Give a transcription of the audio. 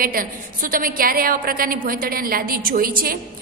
Pattern? શું તમે ક્યારે આવા પ્રકારની ભોંયતળિયાની લાદી જોઈ છે?